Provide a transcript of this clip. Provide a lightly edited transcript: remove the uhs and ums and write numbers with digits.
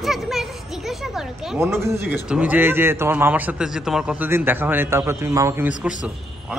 আচ্ছা, তুমি এটা জিজ্ঞাসা করো কেন? অন্য কিছু জিজ্ঞেস করো। তুমি যে এই যে তোমার মামার সাথে যে তোমার কতদিন দেখা হয়নি, তারপর তুমি মামাকে মিস করছো?